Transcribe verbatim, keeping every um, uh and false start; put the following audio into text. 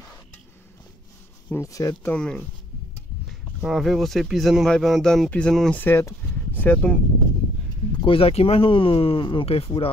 Inseto também. Uma vez você pisa, não vai andando, pisa num inseto. Inseto, coisa aqui, mas não, não, não perfura.